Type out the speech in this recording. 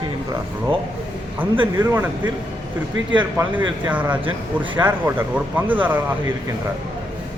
செய்கின்றார்களோ அந்த நிறுவனத்தில் திரு PTR Palanivel Thiagarajan ஒரு ஷேர் ஹோல்டர், ஒரு பங்குதாரராக இருக்கின்றார்.